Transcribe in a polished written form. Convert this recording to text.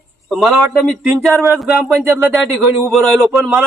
मला वाटतं मी 3-4 वेळेस ग्रामपंचायतला त्या ठिकाणी उभं राहिलो, पण मला.